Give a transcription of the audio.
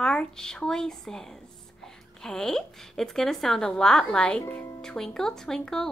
Our choices. Okay? It's going to sound a lot like Twinkle, Twinkle,